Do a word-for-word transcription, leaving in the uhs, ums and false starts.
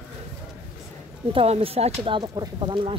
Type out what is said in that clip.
Inta waa masaajid aada u qurux badan.